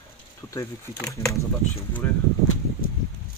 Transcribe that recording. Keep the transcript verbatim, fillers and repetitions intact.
Tutaj wykwitów nie ma, zobaczcie u góry.